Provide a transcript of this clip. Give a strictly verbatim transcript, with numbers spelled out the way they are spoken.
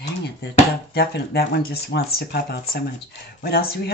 Dang it, that definitely, that one just wants to pop out so much. What else do we have?